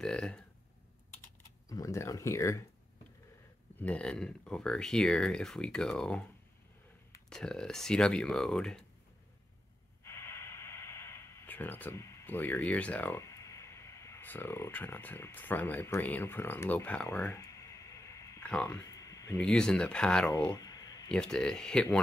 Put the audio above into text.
The one down here. And then over here, if we go to CW mode, try not to blow your ears out. So try not to fry my brain, put on low power. When you're using the paddle, you have to hit one.